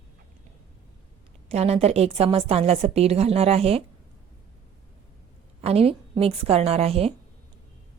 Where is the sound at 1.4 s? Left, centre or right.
Right.